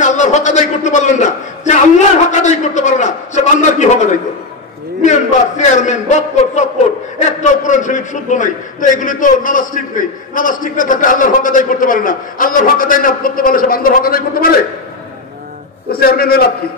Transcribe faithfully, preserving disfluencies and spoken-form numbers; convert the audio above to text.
আল্লাহর হক আদায় করতে পারলেন না, যে আল্লাহর হক আদায় করতে পারে না সে বান্দার কি হক আদায় করবে? মেম্বার, চেয়ারম্যান, বক্কর চক্কর, একটাও কোরআন শরীফ শুদ্ধ নাই। তো এগুলি তো নামাজ ঠিক নেই। নামাজ ঠিক না থাকলে আল্লাহর হক আদায় করতে পারে না। আল্লাহর হক আদায় না করতে পারলে সে বান্দার হক আদায় করতে পারে? তো চেয়ারম্যানের লাভ কি?